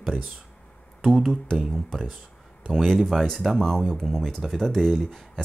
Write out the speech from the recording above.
Preço. Tudo tem um preço. Então ele vai se dar mal em algum momento da vida dele.